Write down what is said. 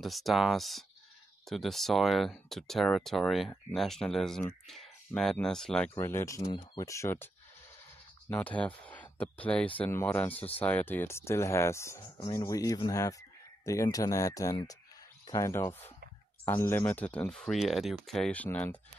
The stars, to the soil, to territory, nationalism, madness like religion, which should not have the place in modern society it still has. I mean, we even have the internet and kind of unlimited and free education, and